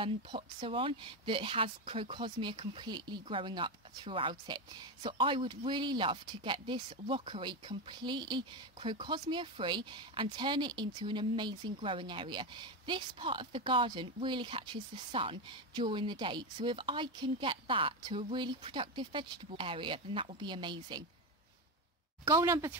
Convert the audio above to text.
pots are on that has crocosmia completely growing up throughout it. So I would really love to get this rockery completely crocosmia free and turn it into an amazing growing area. This part of the garden really catches the sun during the day, so if I can get that to a really productive vegetable area, then that would be amazing. Goal number